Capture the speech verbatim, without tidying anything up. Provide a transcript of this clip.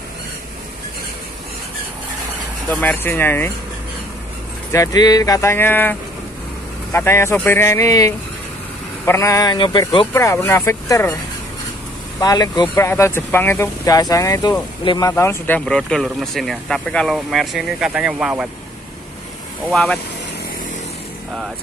Untuk Mercy-nya ini. Jadi katanya katanya sopirnya ini pernah nyopir Gopra, pernah Victor. Paling Gopra atau Jepang itu biasanya itu lima tahun sudah brodol lur mesinnya. Tapi kalau Mercy ini katanya wawet. Wawet. Uh,